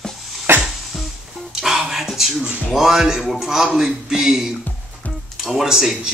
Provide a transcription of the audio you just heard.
Oh, I had to choose one. It would probably be, I want to say